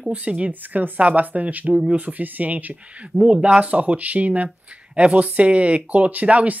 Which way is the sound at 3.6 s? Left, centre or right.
Right.